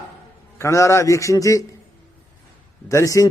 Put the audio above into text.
కనులారా వీక్షించి దర్శించి.